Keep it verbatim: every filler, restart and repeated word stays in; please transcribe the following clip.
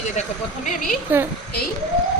যে দেখো, প্রথমে আমি হ্যাঁ। এই।